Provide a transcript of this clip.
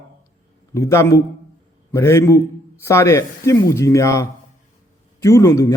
လူသတ်မှု၊မုဒိမ်းမှုစတဲ့ပြစ်မှုကြီးများကျူးလွန်သူ။